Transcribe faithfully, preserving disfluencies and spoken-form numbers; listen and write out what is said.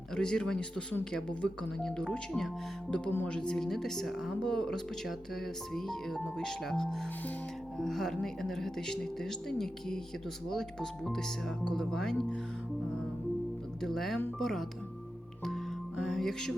Розірвані стосунки або виконані доручення допоможуть звільнитися або розпочати свій новий шлях. Гарний енергетичний тиждень, який дозволить позбутися коливань, дилем. Порада. Якщо